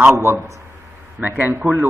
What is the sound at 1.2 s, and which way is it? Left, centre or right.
Speech, right.